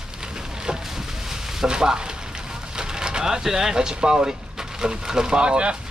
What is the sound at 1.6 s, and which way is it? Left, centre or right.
Speech, centre.